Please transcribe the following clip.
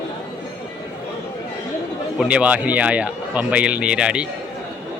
പുണ്യവാഹിനിയായ പമ്പയിൽ നീരാടി.